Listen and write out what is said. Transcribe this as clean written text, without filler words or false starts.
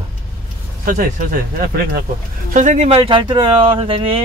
천천히, 천천히. 그냥 브레이크 잡고. 선생님 말 잘 들어요, 선생님.